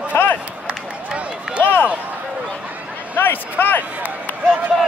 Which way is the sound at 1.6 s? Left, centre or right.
Left.